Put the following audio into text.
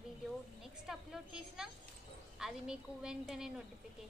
Video next upload చేసినా అది మీకు వెంటనే నోటిఫికేషన్.